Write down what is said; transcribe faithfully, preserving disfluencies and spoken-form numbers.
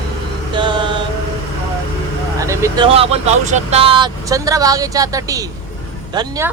आणि मित्र हो, आपण पाहू शकता चंद्रभागेच्या तटी धन्य.